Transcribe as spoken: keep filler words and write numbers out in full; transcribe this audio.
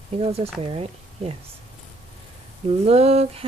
It goes this way, right? Yes. Look.